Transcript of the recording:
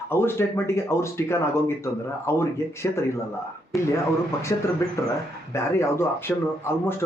ಅವ್ರ ಸ್ಟೇಟ್ಮೆಂಟಿಗೆ ಅವ್ರು ಸ್ಟಿಕನ್ ಆಗೋಂಗಿತ್ತಂದ್ರೆ ಅವ್ರಿಗೆ ಕ್ಷೇತ್ರ ಇಲ್ಲಲ್ಲ. ಇಲ್ಲಿ ಅವರು ಪಕ್ಷೇತರ ಬಿಟ್ರೆ ಬೇರೆ ಯಾವುದೋ ಆಪ್ಷನ್ ಆಲ್ಮೋಸ್ಟ್.